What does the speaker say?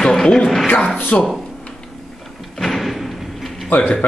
Oh, cazzo! Oh,